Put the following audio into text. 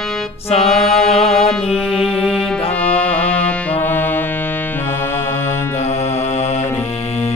सा नी धा पा मा गा रे।